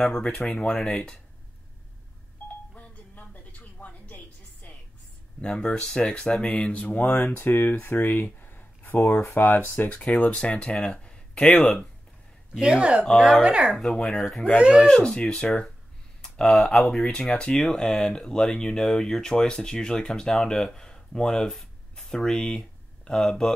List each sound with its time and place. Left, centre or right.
0.0 s speech: centre
0.5 s speech: centre
2.4 s a sound: left
4.6 s music: left
5.4 s speech: centre
7.3 s speech: left
9.9 s speech: left; by 11.8 s centre
12.5 s speech: centre
13.0 s speech: centre
13.4 s speech: right
13.9 s speech: centre
15.0 s speech: centre